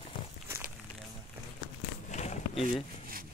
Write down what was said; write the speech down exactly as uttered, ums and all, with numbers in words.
এই যে।